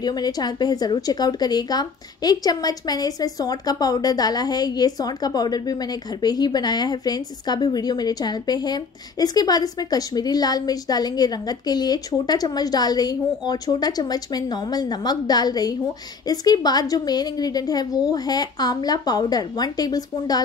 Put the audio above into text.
Video मेरे channel पे है, ज़रूर चेकआउट करिएगा। एक चम्मच मैंने इसमें सौंठ का पाउडर डाला है। ये सौंठ का पाउडर भी मैंने घर पे ही बनाया है फ्रेंड्स, इसका भी वीडियो मेरे चैनल पे है। इसके बाद इसमें कश्मीरी लाल मिर्च डालेंगे रंगत के लिए, छोटा चम्मच डाल रही हूँ और छोटा चम्मच मैं नॉर्मल नमक डाल रही हूँ। इसके बाद जो मेन इंग्रेडिएंट है वो है आंवला पाउडर, 1 टेबलस्पून डाल।